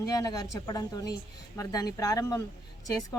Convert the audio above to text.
సంజయ్ అన్న గారు చెప్పడంతో మరి దాన్ని ప్రారంభం చేసుకో.